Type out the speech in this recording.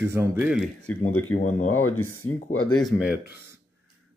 Decisão dele, segundo aqui o manual, é de 5 a 10 metros.